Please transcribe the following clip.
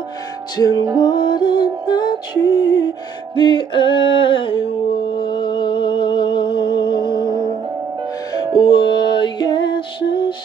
欠我的那句你爱我，我也是。